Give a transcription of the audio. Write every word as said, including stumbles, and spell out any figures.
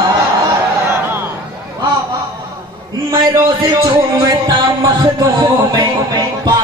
मैं रोज चूमता मखदूम।